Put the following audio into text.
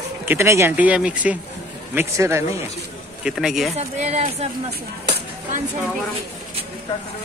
कितने की आंटी है मिक्सी? मिक्सर है नहीं है? कितने की है? सब मशीन 500 रुपये की।